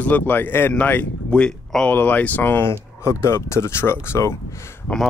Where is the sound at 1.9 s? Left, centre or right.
Left.